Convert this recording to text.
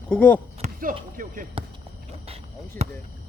Go go. 있어. 오케이, 오케이. 아웃인데.